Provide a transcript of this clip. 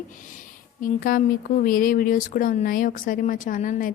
ఇంకా మీకు వేరే వీడియోస్ కూడా ఉన్నాయి. ఒకసారి మా ఛానల్ని.